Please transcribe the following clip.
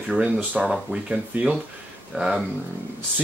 If you're in the Startup Weekend field, see